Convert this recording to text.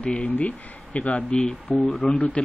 అయింది. ఇక రెండు.